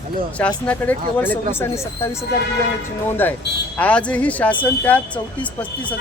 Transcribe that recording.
शासनाकडे केवळ 26 आणि 27 हजार दिव्यांगांची नोंद आहे. आजही शासन त्या 34-35.